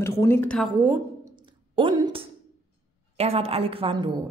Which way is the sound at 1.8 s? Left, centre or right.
Centre.